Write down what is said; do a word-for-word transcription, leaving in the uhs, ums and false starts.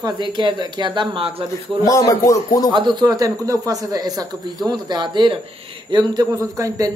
Fazer, que é, que é a da Max, a do soro. Mano, mas quando, quando... A do soro até quando eu faço essa, essa que eu fiz ontem, a derradeira, eu não tenho condição de ficar em pé.